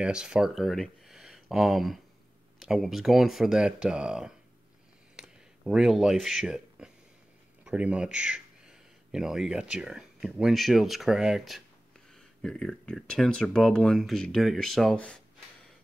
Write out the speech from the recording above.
Ass fart already. I was going for that real life shit, pretty much. You know, you got your windshields cracked, your tints are bubbling because you did it yourself.